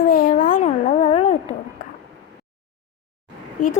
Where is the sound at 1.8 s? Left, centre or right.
Left.